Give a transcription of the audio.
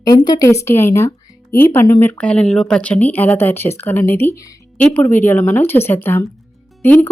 ఎంతో టేస్టీ అయిన ఈ పండు మిరపకాయల నిల్వ పచ్చడిని ఎలా తయారు చేసుకోవాలనేది ఇప్పుడు వీడియోలో మనం చూసేద్దాం. దీనికోసం